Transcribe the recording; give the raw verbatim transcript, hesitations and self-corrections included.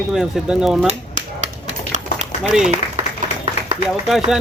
మేము సిద్ధంగా ఉన్నాం. మరి ఈ అవకాశాన్ని.